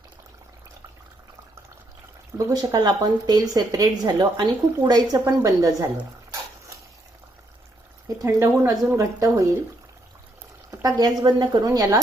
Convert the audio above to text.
बघू शकाल आपण, तेल सेपरेट झालं आणि खूप उडायचं पण बंद झालं. हे थंड होऊन अजून घट्ट होईल. आता गॅस बंद करून याला.